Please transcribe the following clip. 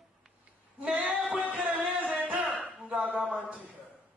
Neyeekwekera emyezi 5 ng'agamba nti.